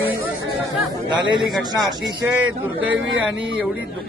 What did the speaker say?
झालेली घटना अतिशय दुर्दैवी आणि एवढी.